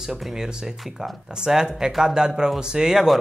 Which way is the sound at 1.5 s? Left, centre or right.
Centre.